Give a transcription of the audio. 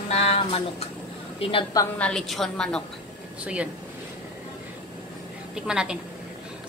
Na manok. Linagpang na lechon manok. So yun. Tikman natin.